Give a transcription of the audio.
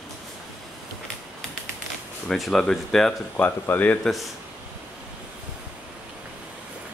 O ventilador de teto de 4 paletas.